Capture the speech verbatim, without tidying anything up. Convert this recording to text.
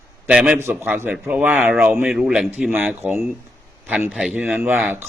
แต่ไม่ประสบความสำเร็จเพราะว่าเราไม่รู้แหล่งที่มาของพันธุ์ไผ่ชนิดนั้นว่า